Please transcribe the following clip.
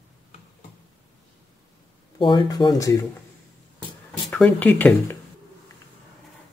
0.10, 2010.